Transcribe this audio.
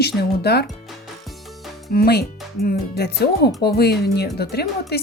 Удар. Ми для цього повинні дотримуватись.